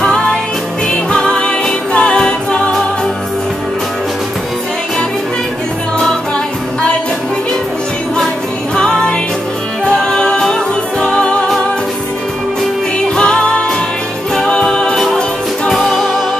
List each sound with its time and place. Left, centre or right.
0.0 s music: centre
8.7 s music: centre
13.1 s music: centre
14.3 s a capella: centre
15.7 s music: centre